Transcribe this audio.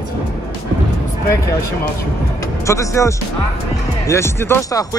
Спек, я вообще молчу. Что ты сделаешь? Я сейчас не то, что охуеть.